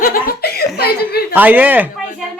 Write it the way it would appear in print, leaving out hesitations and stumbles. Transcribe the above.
पैसे मिळतात. आये. पैसे.